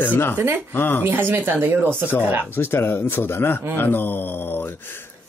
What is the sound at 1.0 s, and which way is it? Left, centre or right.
Speech, right.